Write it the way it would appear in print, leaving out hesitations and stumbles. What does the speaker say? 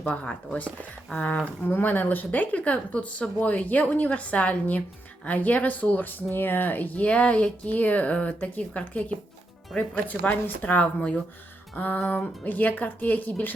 Багато. Ось у мене лише декілька тут з собою. Є універсальні, є ресурсні, є такі картки, які при працюванні з травмою, є картки, які більше.